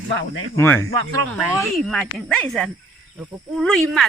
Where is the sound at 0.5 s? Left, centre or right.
Centre.